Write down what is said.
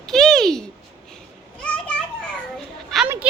কি? আমি কি?